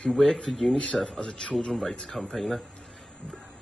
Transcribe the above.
Who worked for UNICEF as a children's rights campaigner.